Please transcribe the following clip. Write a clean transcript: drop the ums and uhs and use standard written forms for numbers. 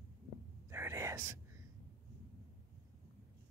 There it is.